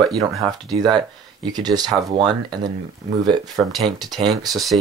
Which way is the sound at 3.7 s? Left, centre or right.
Centre.